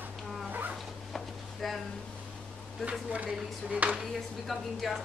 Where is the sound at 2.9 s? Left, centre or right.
Right.